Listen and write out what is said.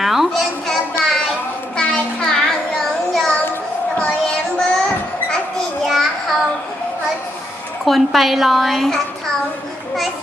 ว เย็นสบายไปทางยองยองโอเยมเบอร์อาติยาทอง คนไปลอย กระทงไป